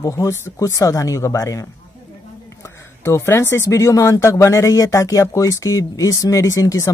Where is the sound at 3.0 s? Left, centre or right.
Left.